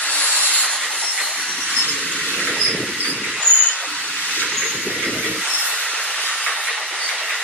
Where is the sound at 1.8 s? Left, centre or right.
Left.